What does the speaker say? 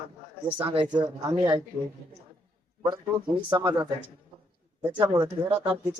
हे सांगायचं आम्ही ऐकतो, परंतु मी समाजाचा आहे. त्याच्यामुळे 13 तारखेच्या.